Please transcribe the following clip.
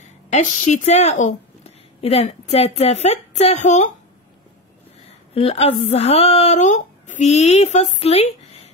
الشتاء. إذا تتفتح الأزهار في فصل.